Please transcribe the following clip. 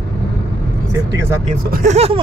Safety के साथ 300।